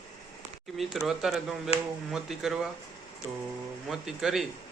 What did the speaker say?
મિત્રો, અત્યારે તો હું બેહું મોતી કરવા, તો મોતી કરી.